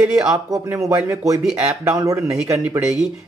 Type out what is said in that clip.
के लिए आपको अपने मोबाइल में कोई भी ऐप डाउनलोड नहीं करनी पड़ेगी।